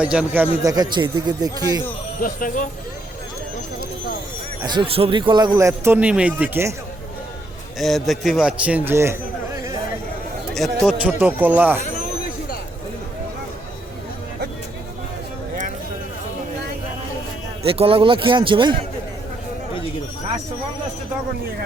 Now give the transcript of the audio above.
ভাইজানকে আমি দেখাচ্ছি, এদিকে দেখি। আসলে সবরি কলাগুলো এত নিম এইদিকে দেখতে পাচ্ছেন যে এত ছোট কলা। এই কলাগুলো কি আনছে ভাই?